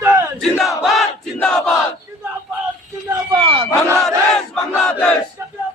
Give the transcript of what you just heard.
জিন্দাবাদ, জিন্দাবাদ, জিন্দাবাদ, জিন্দাবাদ। বাংলাদেশ, বাংলাদেশ।